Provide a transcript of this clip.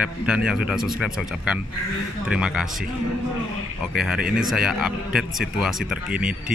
Dan yang sudah subscribe saya ucapkan terima kasih. Oke, hari ini saya update situasi terkini di